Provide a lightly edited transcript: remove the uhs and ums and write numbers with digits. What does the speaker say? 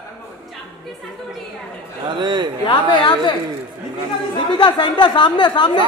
अरे यहाँ पे दीपिका सेंटर सामने सामने।